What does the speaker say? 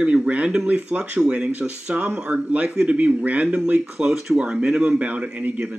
Going to be randomly fluctuating, so some are likely to be randomly close to our minimum bound at any given